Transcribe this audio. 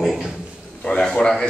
Momento. Tole, acora.